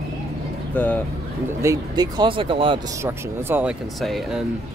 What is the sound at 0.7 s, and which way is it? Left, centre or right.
Speech, centre.